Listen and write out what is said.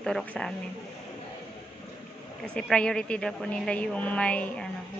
Turok sa amin. Kasi priority daw po nila yung may ano,